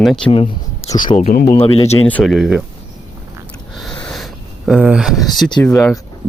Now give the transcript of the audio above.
Kimin suçlu olduğunun bulunabileceğini söylüyor. Steve.